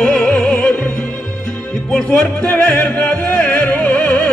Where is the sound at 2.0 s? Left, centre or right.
Left.